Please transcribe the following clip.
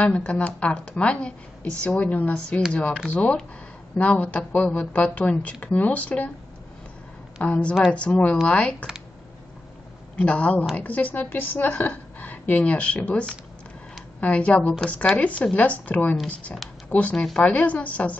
Вами канал Art Money, и сегодня у нас видеообзор на вот такой вот батончик мюсли. Называется «Мой лайк». Да, лайк здесь написано, я не ошиблась. Яблоко с корицей для стройности. Вкусно и полезно, со